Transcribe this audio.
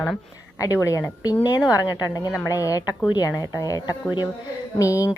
അടിപൊളിയാണ്. പിന്നെയെന്ന് പറഞ്ഞിട്ടുണ്ടെങ്കിൽ നമ്മുടെ ഏട്ടക്കൂരിയാണ് കേട്ടോ. ഏട്ടക്കൂരി മീൻ.